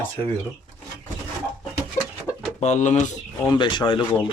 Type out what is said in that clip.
Seviyorum. Ballımız 15 aylık oldu.